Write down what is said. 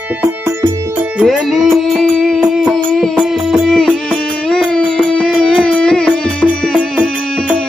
Eli.